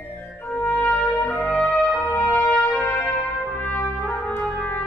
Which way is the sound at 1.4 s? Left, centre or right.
Left.